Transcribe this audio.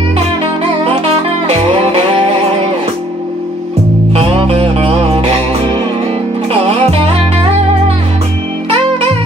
(no speech)